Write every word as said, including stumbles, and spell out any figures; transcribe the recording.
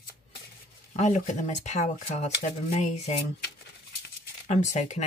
I look at them as power cards. They're amazing. I'm so connected.